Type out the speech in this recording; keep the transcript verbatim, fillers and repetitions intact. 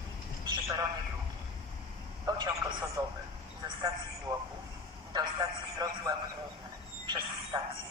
Przy peronie drugim. Pociąg osobowy ze stacji Głogów do stacji Wrocław Główny przez stację.